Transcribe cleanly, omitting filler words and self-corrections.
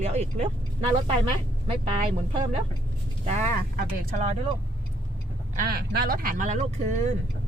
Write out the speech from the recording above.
เลี้ยวอีกเร็วหน้ารถไปไหมไม่ไปหมุนเพิ่มแล้ว จ้าเอาเบรกชะลอด้วยลูก หน้ารถหันมาแล้วลูกคืน